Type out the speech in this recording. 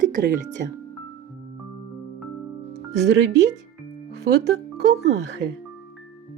Крильця. Зробіть фото комахи.